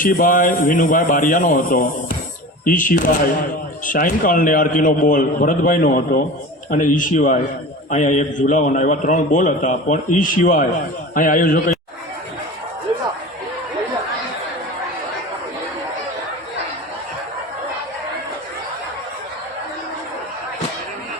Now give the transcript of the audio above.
ભાઈ વિનુભાઈ બારિયાનો હતો. એ સિવાય સાયંકાળની આરતીનો બોલ ભરતભાઈનો હતો અને એ સિવાય અહીંયા એક ઝુલાવાના એવા ત્રણ બોલ હતા. પણ એ સિવાય અહીંયા આયોજકો.